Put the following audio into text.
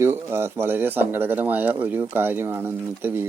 വളരെ സങ്കടകരമായ ഒരു കാര്യമാണ് ഇന്നത്തെ.